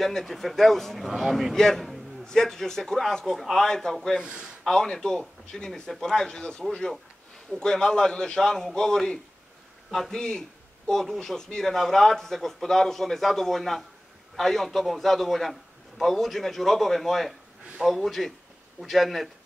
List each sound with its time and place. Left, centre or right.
0.0 s a man's voice: centre
1.5 s a man's voice: centre
4.2 s speech: centre
4.6 s a man's voice: centre